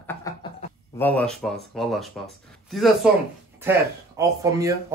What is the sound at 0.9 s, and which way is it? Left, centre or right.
Speech, centre.